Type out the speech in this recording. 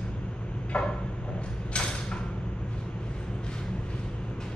(no speech)